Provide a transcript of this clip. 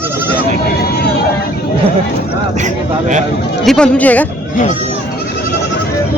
ती पण तुमची आहे का?